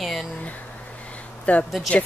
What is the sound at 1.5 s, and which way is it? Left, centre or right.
Speech, left.